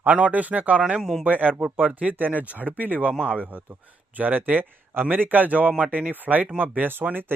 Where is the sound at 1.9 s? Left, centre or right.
Right.